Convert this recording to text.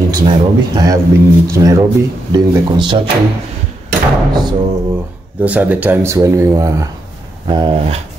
To Nairobi. I have been to Nairobi doing the construction. So those are the times when we were.